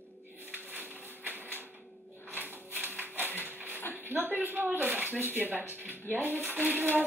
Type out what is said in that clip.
No to już może zacznę śpiewać. Ja jestem była.